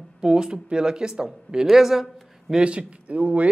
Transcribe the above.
Posto pela questão, beleza? O